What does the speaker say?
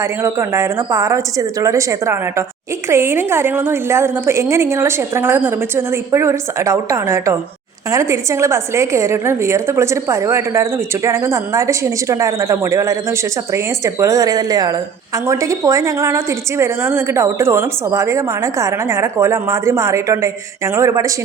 കാര്യങ്ങളൊക്കെ ഉണ്ടായിരുന്നു. പാറ വെച്ച് ചെയ്തിട്ടുള്ളൊരു ക്ഷേത്രമാണ് കേട്ടോ. ഈ ക്രെയിനും കാര്യങ്ങളൊന്നും ഇല്ലാതിരുന്നപ്പോൾ എങ്ങനെ ഇങ്ങനെയുള്ള ക്ഷേത്രങ്ങളൊക്കെ നിർമ്മിച്ചു എന്നത് ഇപ്പോഴും ഒരു ഡൗട്ടാണ് കേട്ടോ. അങ്ങനെ തിരിച്ച് ഞങ്ങൾ ബസ്സിലേക്ക് കയറിയിട്ടുണ്ട്. വിയർത്ത് കുളിച്ചൊരു പരുവായിട്ടുണ്ടായിരുന്നു. വിച്ചുട്ടിയാണെങ്കിൽ നന്നായിട്ട് ക്ഷീണിച്ചിട്ടുണ്ടായിരുന്നു കേട്ടോ. മുടി വളരുന്ന വിശ്വസിച്ച് അത്രയും സ്റ്റെപ്പുകൾ കയറിയതല്ലേ ആള്. അങ്ങോട്ടേക്ക് പോയാൽ ഞങ്ങളാണോ തിരിച്ച് വരുന്നതെന്ന് നിങ്ങൾക്ക് ഡൗട്ട് തോന്നും. സ്വാഭാവികമാണ്. കാരണം ഞങ്ങളുടെ കോലം അമ്മാതിരി മാറിയിട്ടുണ്ടേ. ഞങ്ങൾ ഒരുപാട്.